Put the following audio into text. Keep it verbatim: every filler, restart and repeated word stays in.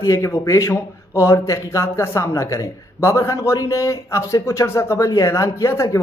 है कि वो पेश हों और तहकीकात का सामना करें। बाबर खान गौरी ने अब से कुछ अर्सा कबल ये ऐलान किया था कि।